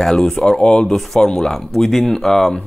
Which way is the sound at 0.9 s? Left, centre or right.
Centre.